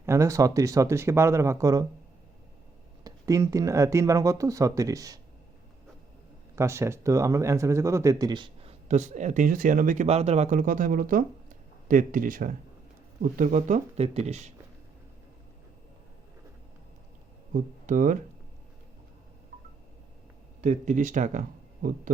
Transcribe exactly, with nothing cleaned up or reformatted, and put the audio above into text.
এখন দেখো ছত্রিশ, ছত্রিশকে বারো দ্বারা ভাগ করো, তিন তিন তিন বারো কত? ছত্রিশ, কাজ শেষ। তো আমরা অ্যান্সার হয়েছে কত? তেত্রিশ। তো তিনশো ছিয়ানব্বইকে বারো দ্বারা ভাগ করলে কত হয় বলো তো? তেত্রিশ হয়। উত্তর কত? তেত্রিশ। উত্তর তেত্রিশ টাকা। উত্তর।